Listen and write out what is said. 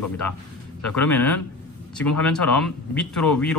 겁니다. 자, 그러면은 지금 화면처럼 밑으로 위로.